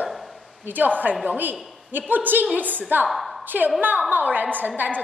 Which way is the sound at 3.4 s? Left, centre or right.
Right.